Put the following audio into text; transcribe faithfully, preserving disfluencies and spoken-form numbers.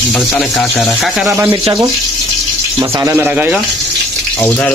भगता ने क्या कर रहा है, क्या कर रहा भाई, मिर्चा को मसाला में लगाएगा। और उधर।